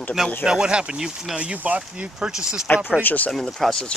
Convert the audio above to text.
Now what happened? You purchased this property? I purchased. I'm in the process.